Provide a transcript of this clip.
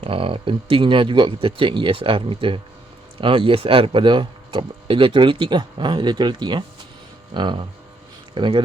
Pentingnya juga kita check ESR meter. ESR pada elektrolitik lah. Elektrolitik. Kadang-kadang.